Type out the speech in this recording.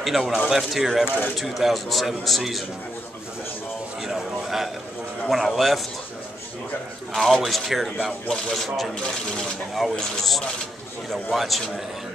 You know, when I left here after our 2007 season, you know, when I left, I always cared about what West Virginia was doing, and I always was, you know, watching and